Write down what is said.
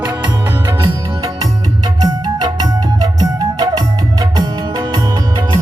(no speech)